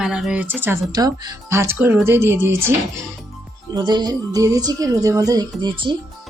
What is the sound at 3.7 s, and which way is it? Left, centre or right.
Speech, centre.